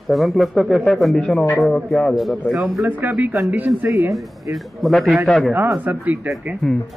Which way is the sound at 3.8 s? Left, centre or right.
Right.